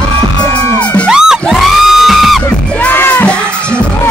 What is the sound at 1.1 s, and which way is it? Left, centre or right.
Music, centre.